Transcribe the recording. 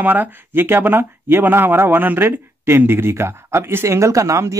हमारा, ये क्या बना, ये बना हमारा 110 डिग्री का। अब इस एंगल का नाम दिया।